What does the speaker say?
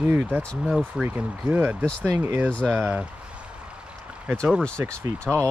Dude, that's no freaking good. This thing is, it's over 6 feet tall.